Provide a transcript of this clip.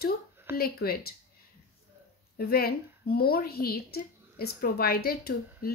to liquid. When more heat is provided to